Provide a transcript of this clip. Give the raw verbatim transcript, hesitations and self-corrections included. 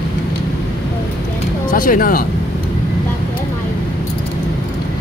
Sao sui na.